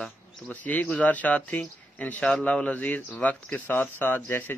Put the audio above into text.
तो बस यही गुजारिशात थी। इंशाअल्लाह अज़ीज़ वक्त के साथ साथ जैसे।